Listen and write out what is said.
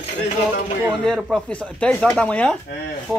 3 horas da manhã. Forneiro profissional. 3 horas da manhã? É.